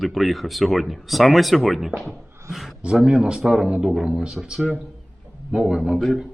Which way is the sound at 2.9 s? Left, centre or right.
Centre.